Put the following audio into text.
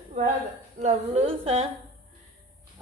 Va la blusa.